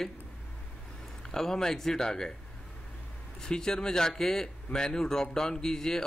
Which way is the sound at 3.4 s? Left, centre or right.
Centre.